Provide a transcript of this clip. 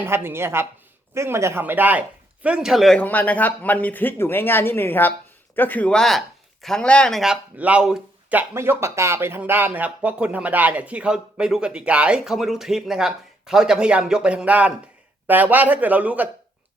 ทำอย่างนี้ยครับ ซึ่งมันจะทำไม่ได้ ซึ่งเฉลยของมันนะครับ มันมีทริคอยู่ง่ายๆนิดนึงครับ ก็คือว่าครั้งแรกนะครับ เราจะไม่ยกปากกาไปทางด้านนะครับ เพราะคนธรรมดาเนี่ยที่เขาไม่รู้กติกาเอ้ยเขาไม่รู้ทริคนะครับ เขาจะพยายามยกไปทางด้าน แต่ว่าถ้าเกิดเรารู้กับ